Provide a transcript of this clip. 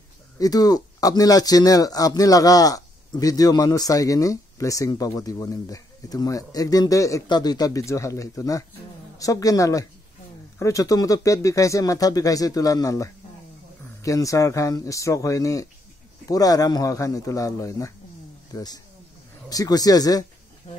Etu apni la channel, apni laga video manu sai kene blessing pabo dibo nimite. Etu moi ek din te ekta duita video hale etu na. Sob ke naloi. Aru chotu motu pet bikhaise, matha bikhaise, etu la naloi. Cancer khan, stroke hoine pura aram hoa khan etu la loi na. Etu ase. Bishi khushi ase.